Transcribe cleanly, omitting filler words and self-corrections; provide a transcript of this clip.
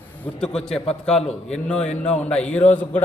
గుర్తుకొచ్చే పథకాలు ఎన్నో ఎన్నో ఉన్నాయి. ఈ రోజు కూడా.